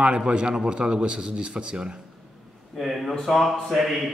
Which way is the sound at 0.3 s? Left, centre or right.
Right.